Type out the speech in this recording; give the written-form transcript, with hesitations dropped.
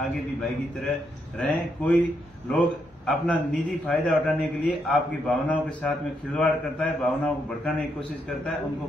आगे भी भाई की तरह रहें। कोई लोग अपना निजी फायदा उठाने के लिए आपकी भावनाओं के साथ में खिलवाड़ करता है, भावनाओं को भड़काने की कोशिश करता है, उनको।